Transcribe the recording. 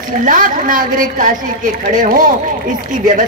लाख नागरिक काशी के खड़े हों, इसकी व्यवस्था।